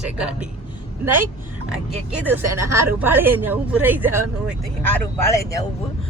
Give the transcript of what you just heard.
છે ગાડી નહીં. આ કે કીધું છે ને, હારું ભાળે ત્યાં ઊભું રહી જવાનું હોય તો હારું ભાળે ત્યાં ઊભું.